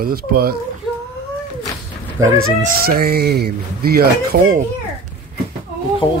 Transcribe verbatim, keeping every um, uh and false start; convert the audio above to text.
With us, but that is insane. The uh, cold, the cold.